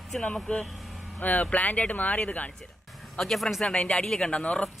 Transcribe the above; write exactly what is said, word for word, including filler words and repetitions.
നമുക്ക് പ്ലാന്റ് ആയിട്ട് മാറിയത് കാണിച്ചു തരാം. ഓക്കെ ഫ്രണ്ട്സ്, കണ്ട അതിന്റെ അടിയിൽ കണ്ട നിറച്ച്.